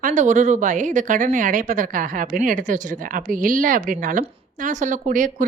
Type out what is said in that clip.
அந்த 1 ரூபாயை இது கடனை அடைப்பதற்காக அப்படின்னு எடுத்து வச்சுருங்க. அப்படி இல்லை அப்படின்னாலும் நான் சொல்லக்கூடிய